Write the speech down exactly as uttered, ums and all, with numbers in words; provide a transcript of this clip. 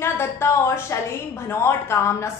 दत्ता और शालीन भनोट का आमना।